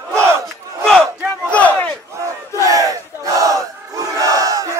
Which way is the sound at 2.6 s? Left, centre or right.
Right.